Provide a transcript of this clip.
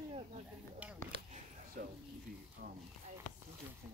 So the.